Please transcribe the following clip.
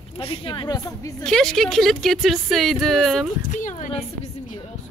Tabii ki burası bizim. Keşke kilit getirseydim. Burası bizim yer.